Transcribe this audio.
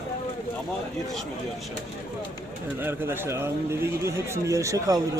Ama yetişmedi yarışa. Evet arkadaşlar, abimin dediği gibi hepsini yarışa kaldırıyor.